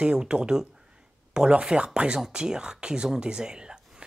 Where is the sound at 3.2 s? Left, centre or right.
Right.